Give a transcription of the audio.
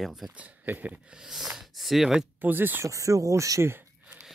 En fait. Elle va être posée sur ce rocher.